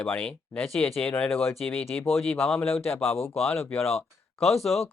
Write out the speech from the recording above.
ပါတယ်။လက်ရှိအချိန်ရိုနယ်ဒိုကိုကြည့်ပြီးဒီဖိုးကြီးဘာမှမလုပ်တတ်ပါဘူးကွာလို့ပြောတော့ဂုတ်ဆို။